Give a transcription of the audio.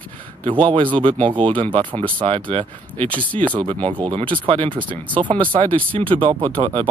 The Huawei is a little bit more golden, but from the side the HTC is a little bit more golden, which is quite interesting. So from the side they seem to be about